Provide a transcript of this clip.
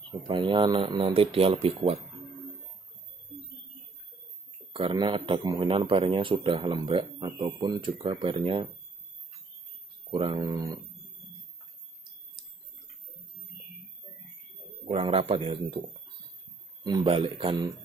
Supaya nanti dia lebih kuat. Karena ada kemungkinan pernya sudah lembek ataupun juga pernya kurang rapat ya untuk membalikkan.